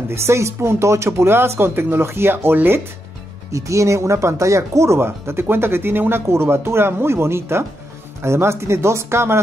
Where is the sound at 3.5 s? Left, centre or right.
Right.